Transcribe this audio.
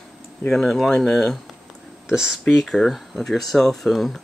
You're going to line the speaker of your cell phone.